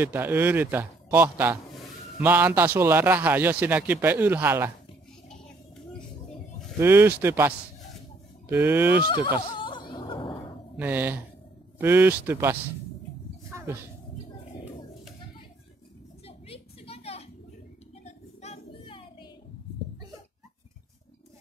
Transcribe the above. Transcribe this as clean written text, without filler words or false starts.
Yritä, yritä. Kohta. Mä antaa sulle rahaa, jos sinä kipeä ylhäällä. Pystypäs. Pystypäs. Niin. Pystypäs.